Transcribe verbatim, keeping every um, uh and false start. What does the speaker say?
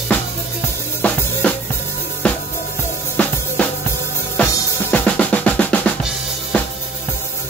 (no speech)